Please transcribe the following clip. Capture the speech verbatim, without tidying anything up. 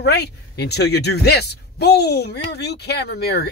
Right until you do this. Boom! Rear view camera mirror.